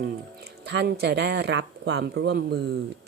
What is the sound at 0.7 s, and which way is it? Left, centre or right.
Speech, right.